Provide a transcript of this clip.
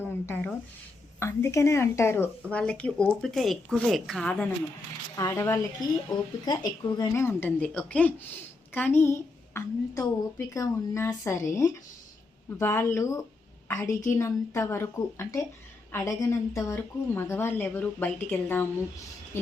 ఉంటారో అందుకనే అంటారు వాళ్ళకి ఓపిక ఎక్కువే, కాదనను. ఆడవాళ్ళకి ఓపిక ఎక్కువగానే ఉంటుంది. ఓకే. కానీ అంత ఓపిక ఉన్నా సరే వాళ్ళు అడిగినంత వరకు, అంటే అడగనంత వరకు మగవాళ్ళు ఎవరు బయటికి వెళ్దాము,